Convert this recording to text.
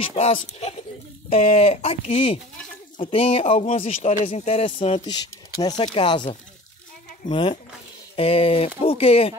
Espaço. Aqui tem algumas histórias interessantes nessa casa, né? Por que